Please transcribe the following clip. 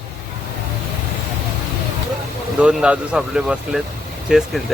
दोन दादूस आपले बसलेत, चेस खेळते.